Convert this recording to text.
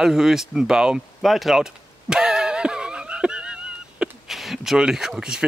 Höchsten Baum Waltraud. Entschuldigung, ich bin